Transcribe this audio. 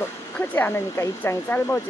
크지 않으니까 잎장이 짧아지고.